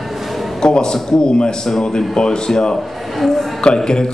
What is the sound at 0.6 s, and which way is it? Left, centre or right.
A man's voice, centre.